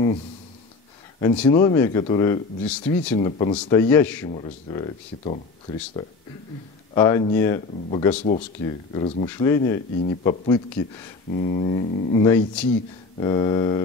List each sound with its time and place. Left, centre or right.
1.2 s speech: centre
3.2 s speech: centre
6.9 s speech: centre
8.2 s speech: left